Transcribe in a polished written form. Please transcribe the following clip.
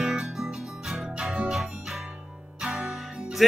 (no speech)